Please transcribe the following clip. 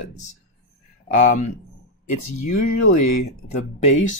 It's usually the base